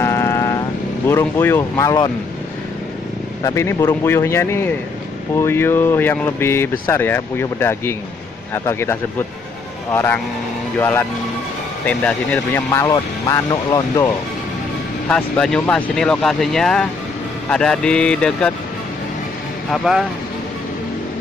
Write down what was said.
Burung puyuh malon. Tapi ini burung puyuhnya nih puyuh yang lebih besar ya, puyuh berdaging, atau kita sebut orang jualan tenda sini sebutnya malon, manuk londo. Khas Banyumas. Ini lokasinya ada di dekat apa?